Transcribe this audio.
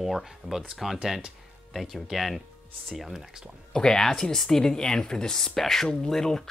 More about this content. Thank you again. See you on the next one. Okay, I asked you to stay to the end for this special little